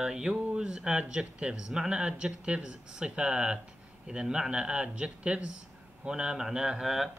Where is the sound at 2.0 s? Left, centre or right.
Centre.